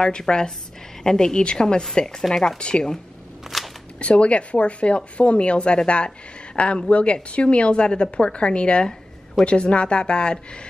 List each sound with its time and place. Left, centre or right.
0.0 s speech: centre
3.4 s a sound: centre
4.0 s a woman's voice: left